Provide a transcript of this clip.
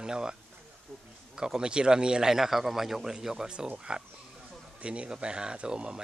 แล้วอะ เขาก็ไม่คิดว่ามีอะไรนะเขาก็มายกเลยยกก็โซ่ขาด ทีนี้ก็ไปหาโซ่มาใหม่